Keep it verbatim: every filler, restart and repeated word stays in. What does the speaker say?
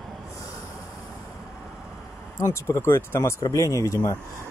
Он типа какое-то там оскорбление, видимо.